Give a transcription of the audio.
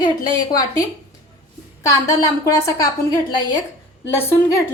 घेतलं एक वाटी, कांदा लांबकुळा असा कापून घेतला एक, लसूण घेतला.